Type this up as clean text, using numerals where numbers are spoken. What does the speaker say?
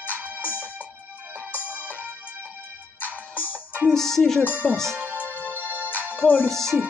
Lucie, je pense. Oh, Lucie.